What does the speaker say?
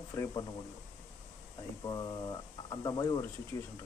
Frame பண்ண முடியும். இப்போ அந்த மாதிரி ஒரு சுச்சுவேஷன்.